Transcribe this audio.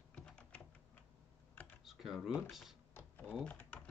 Square root of.